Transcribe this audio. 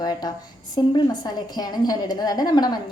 കേട്ടോ. സിമ്പിൾ മസാലയൊക്കെയാണ് ഞാൻ ഇടുന്നത്. അത് നമ്മുടെ മഞ്ഞ.